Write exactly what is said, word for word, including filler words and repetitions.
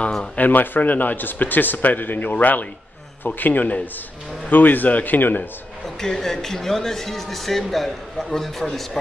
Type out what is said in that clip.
Uh, and my friend and I just participated in your rally for Quinones. Who is uh, Quinones? Okay, uh, Quinones, he's the same guy that running for this.